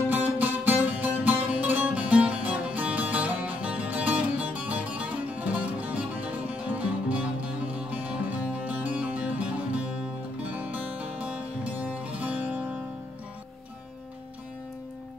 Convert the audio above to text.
(no speech)